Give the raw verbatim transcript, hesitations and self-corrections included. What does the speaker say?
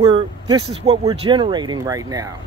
We're, this is what we're generating right now.